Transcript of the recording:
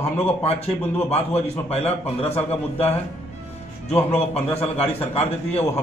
हम लोग का 5-6 बिंदु पर बात हुआ, जिसमें पहला 15 साल का मुद्दा है, जो हम लोग का 15 साल गाड़ी सरकार देती है वो।